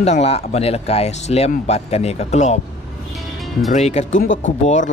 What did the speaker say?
Dang la banel kai slem bat kane ka klub. Rei kat kum ka khubor.